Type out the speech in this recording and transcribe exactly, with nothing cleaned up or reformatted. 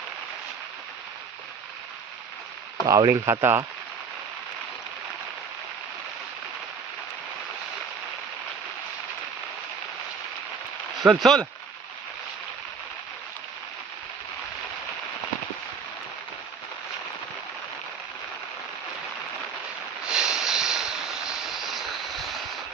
कावळींग खाता. चल चल.